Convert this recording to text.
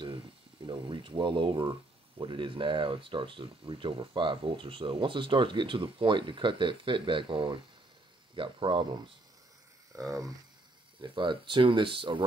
To, you know, reach well over what it is now. It starts to reach over 5 volts or so. Once it starts getting to the point to cut that FET back on, you got problems. If I tune this around